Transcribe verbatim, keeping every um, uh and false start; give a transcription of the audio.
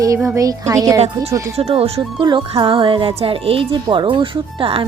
এইভাবেই খাই। দেখো, ছোট ছোট ওষুধগুলো খাওয়া হয়ে গেছে, আর এই যে বড় ওষুধটা।